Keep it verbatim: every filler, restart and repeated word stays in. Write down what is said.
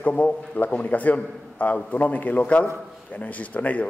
Como la comunicación autonómica y local, que no insisto en ello.